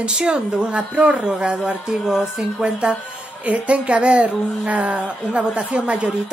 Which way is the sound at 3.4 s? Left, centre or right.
Right.